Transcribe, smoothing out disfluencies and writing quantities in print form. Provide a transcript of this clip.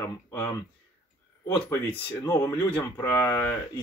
Там, отповедь новым людям про.